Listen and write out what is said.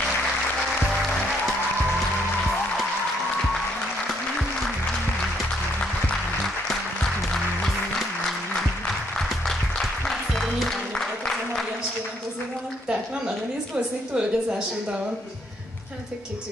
Nagyszerű, milyen volt ez a mai estének az uralom. Te nem nagyon izgulsz még túl, hogy az első dalon? Hát egy kicsit.